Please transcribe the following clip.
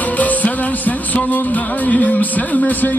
Seversen solundayım, sevmesen.